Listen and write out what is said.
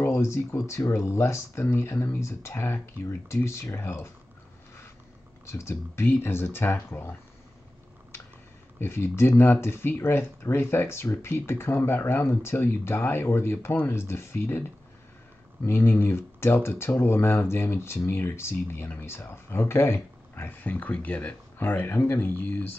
Roll is equal to or less than the enemy's attack, you reduce your health. So you have to beat his attack roll. If you did not defeat Wraithex, repeat the combat round until you die or the opponent is defeated, meaning you've dealt a total amount of damage to meet or exceed the enemy's health. Okay, I think we get it. All right, I'm going to use